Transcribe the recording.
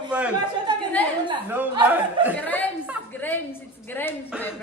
Man. No man. Grams, it's grams, my.